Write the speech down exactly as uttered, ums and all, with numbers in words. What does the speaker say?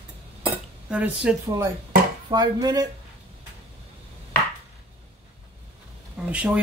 Let it sit for like five minutes. I'm gonna show you.